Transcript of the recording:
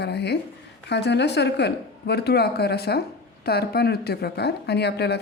आहे. हा झाला सर्कल, वर्तुळ आकार असा तारपा नृत्य प्रकार. आणि आपल्याला.